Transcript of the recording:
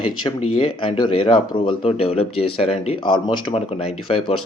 HMDA and RERA అప్రూవల్తో develop చేశారండి. Almost మనకు 95%